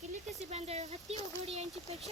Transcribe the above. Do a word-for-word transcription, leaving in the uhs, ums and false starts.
किल्ले कसे बांधावे, हत्ती व घोडे यांची परीक्षा.